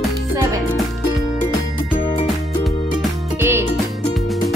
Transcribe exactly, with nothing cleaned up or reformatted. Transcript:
Seven, eight.